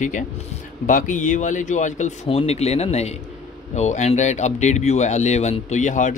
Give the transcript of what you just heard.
ठीक है। बाकी ये वाले जो आजकल फ़ोन निकले ना नए, तो एंड्रॉयड अपडेट भी हुआ है 11, तो ये हार्ड।